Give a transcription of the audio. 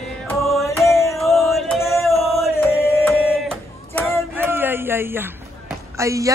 Ole, ole, ole. Ay, ay, ay, ay.